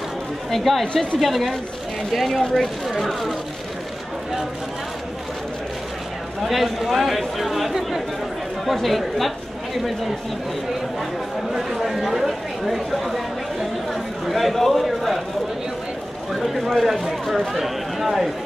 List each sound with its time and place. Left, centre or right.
0.5 s speech: centre
2.9 s a sound: centre
6.4 s speech: centre
11.5 s speech: centre
16.3 s speech: centre